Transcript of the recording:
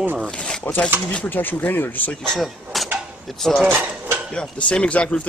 Or? Well, it's actually UV protection granular, just like you said. It's okay. Yeah, the same exact roof.